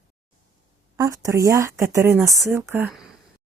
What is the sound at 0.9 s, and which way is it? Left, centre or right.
Speech, centre.